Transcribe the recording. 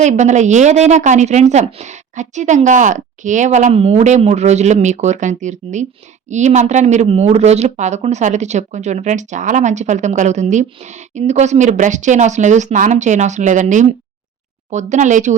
ఇబ్బందుల ఏదైనా కానీ ఫ్రెండ్స్, ఖచ్చితంగా కేవలం 3 రోజుల్లో మీ కోరికని తీరుతుంది. ఈ మంత్రాన్ని మీరు 3 రోజులు 11 సార్లు అయితే చెప్పుకొని చూడండి ఫ్రెండ్స్, చాలా మంచి ఫలితం కలుగుతుంది. ఇందుకోసం మీరు బ్రష్ చేయనవసరం లేదు, స్నానం చేయనవసరం లేదండి. పొద్దున లేచి.